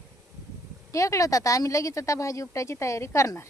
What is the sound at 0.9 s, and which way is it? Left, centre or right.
Speech, left.